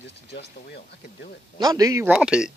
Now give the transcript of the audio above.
Just adjust the wheel. I can do it. No, dude, you romp it.